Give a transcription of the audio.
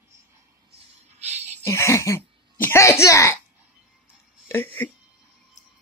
Get that!